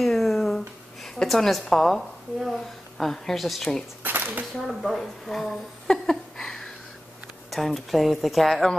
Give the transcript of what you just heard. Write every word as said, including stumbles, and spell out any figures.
It's on his paw. Yeah. Oh, here's his treats. I'm just trying to bite his paw. Time to play with the cat. Oh.